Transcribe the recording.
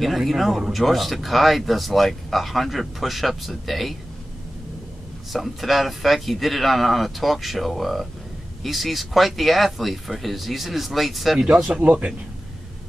You know, George Takei does like 100 push-ups a day. Something to that effect. He did it on a talk show. He's quite the athlete for his. He's in his late 70s. He doesn't look it.